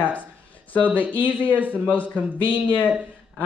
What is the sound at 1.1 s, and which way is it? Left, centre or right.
Speech, right.